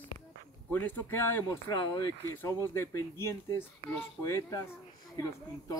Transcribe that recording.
Con esto queda demostrado de que somos dependientes los poetas y los pintores.